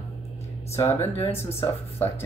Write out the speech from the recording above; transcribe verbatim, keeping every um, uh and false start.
So I've been doing some self-reflecting.